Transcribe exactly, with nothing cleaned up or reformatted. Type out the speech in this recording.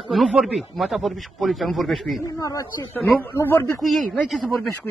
Nu vorbi, mata vorbi și cu poliția, nu vorbești cu ei. Nenorocitule. Nu, nu vorbi cu ei, n-ai ce să vorbești cu ei.